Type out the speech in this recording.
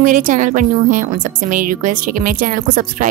मेरे चैनल पर न्यू हैं उन सबसे मेरी रिक्वेस्ट है कि मेरे चैनल को सब्सक्राइब।